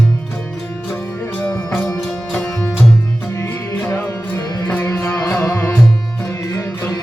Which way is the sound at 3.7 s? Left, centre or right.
Left.